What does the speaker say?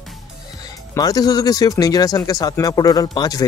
Maruti Suzuki Swift new generation के साथ में आपको टोटल 5।